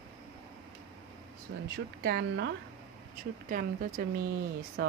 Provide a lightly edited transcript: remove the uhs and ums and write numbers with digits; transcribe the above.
ส่วนชุดกันเนาะ ชุดกันก็จะมี